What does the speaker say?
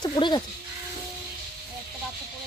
পড়ে গেছে। একটা বাচ্চা পড়ে।